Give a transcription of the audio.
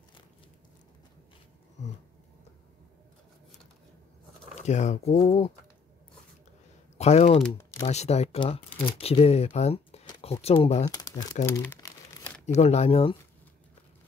이렇게 하고 과연 맛이 날까? 기대 반, 걱정 반. 약간 이건 라면.